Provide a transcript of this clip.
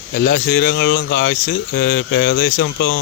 എല്ലാ ശിഖരങ്ങളിലും കായ്ച്ച് ഏകദേശം ഇപ്പോൾ.